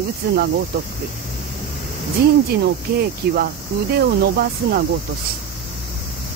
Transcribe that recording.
打つがごとく、人事の刑期は腕を伸ばすがごとし。